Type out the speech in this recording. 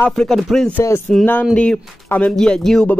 African Princess Nandy amemjia juu baba.